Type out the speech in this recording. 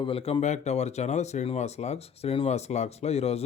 Welcome back to our channel Srinivas vlogs. Srinivas లాగ్స్లో ఈరోజు.